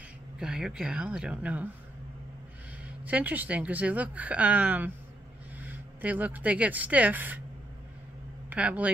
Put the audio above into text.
Guy or gal, I don't know. It's interesting because they look, they get stiff. Probably.